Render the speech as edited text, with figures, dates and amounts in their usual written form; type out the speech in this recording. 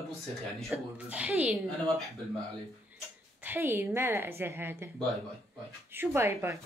وسخ يعني شو؟ طحين. أنا ما بحب المقالب. طحين ما أذى هذا. Bye bye bye. شو bye bye؟